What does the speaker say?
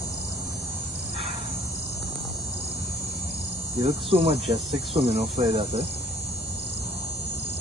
You look so majestic swimming off like that, eh?